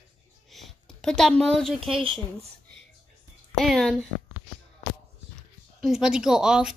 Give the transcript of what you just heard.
Put that notifications. And it's about to go off.